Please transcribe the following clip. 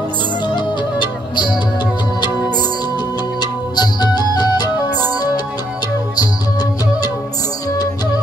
(no speech)